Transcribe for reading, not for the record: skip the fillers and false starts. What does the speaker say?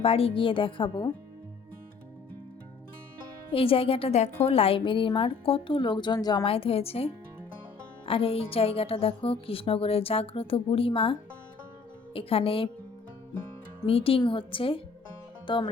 বাড়ি গিয়ে দেখাবো। এই জায়গাটা দেখো, লাইব্রেরির মাঠ, কত লোকজন জমায়েত হয়েছে। আর এই জায়গাটা দেখো, কৃষ্ণনগরের জাগ্রত বুড়িমা, এখানে মিটিং হচ্ছে। তো।